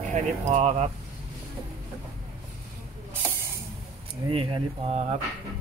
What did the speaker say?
แค่นี้พอครับ นี่แค่นี้พอครับ